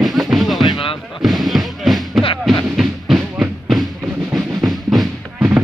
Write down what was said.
Voel alleen maar aan.